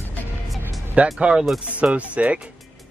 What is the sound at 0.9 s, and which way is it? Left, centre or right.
Speech, right.